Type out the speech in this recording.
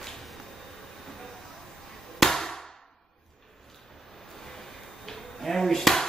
And we